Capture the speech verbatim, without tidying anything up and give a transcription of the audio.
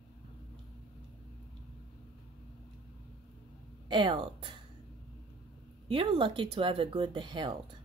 Health. You're lucky to have a good health.